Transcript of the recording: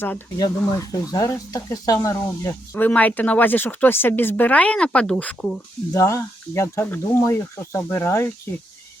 Я думаю, що і зараз таке саме роблять. Ви маєте на увазі, що хтось собі збирає на подушку? Да, я так думаю, що собирають.